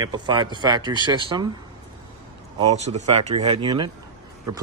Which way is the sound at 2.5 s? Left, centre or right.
Centre.